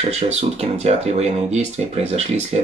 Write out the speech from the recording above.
Прошедшие сутки на театре военных действий произошли следующие.